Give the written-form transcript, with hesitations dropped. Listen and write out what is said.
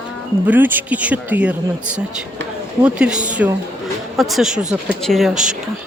Брючки 14. Вот и все. А це що за потеряшка?